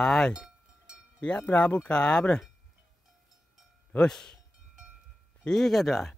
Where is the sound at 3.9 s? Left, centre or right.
Centre.